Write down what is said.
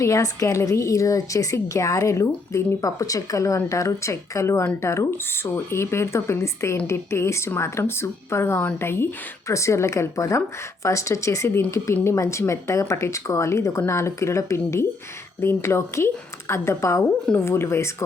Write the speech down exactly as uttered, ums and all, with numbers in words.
Priya's gallery. ఈరోజు వచ్చేసి గ్యారెలు. దీన్ని పప్పు చెక్కలు అంటారు, చెక్కలు అంటారు. సో ఏ పేరుతో పిలిస్తే ఏంటి, టేస్ట్ మాత్రం సూపర్గా ఉంటాయి. ప్రొసీజర్లోకి వెళ్ళిపోదాం. ఫస్ట్ వచ్చేసి దీనికి పిండి మంచి మెత్తగా పట్టించుకోవాలి. ఇది ఒక నాలుగు కిలోల పిండి. దీంట్లోకి అద్దపావు నువ్వులు వేసుకో.